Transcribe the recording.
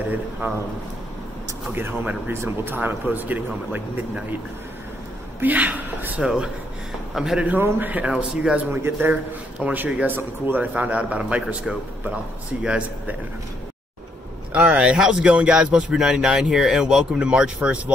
I'll get home at a reasonable time opposed to getting home at like midnight. But yeah, so I'm headed home and I'll see you guys when we get there. I want to show you guys something cool that I found out about a microscope, but I'll see you guys then. All right, how's it going, guys? BusterBrew99 here, and welcome to March 1st.